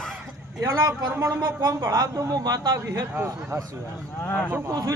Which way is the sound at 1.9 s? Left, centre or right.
Right.